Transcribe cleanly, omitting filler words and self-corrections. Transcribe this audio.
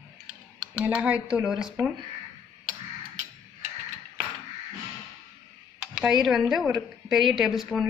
மிளகாய்த்தூள் 1 ஸ்பூன், தயிர் வந்து ஒரு பெரிய டேபிள் ஸ்பூன்.